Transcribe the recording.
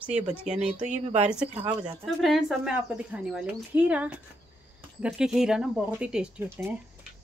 से ये बच गया, नहीं तो ये भी बारिश से ख़राब हो जाता है। तो फ्रेंड्स अब मैं आपको दिखाने वाली हूँ खीरा। घर के खीरा ना बहुत ही टेस्टी होते हैं।